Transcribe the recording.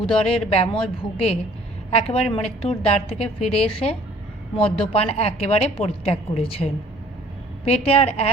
উদরের ব্যামোয় ভুগে একেবারে মৃত্যুর দ্বার থেকে ফিরে এসে মদ্যপান একেবারে পরিত্যাগ করেছেন। পেটে আর এক।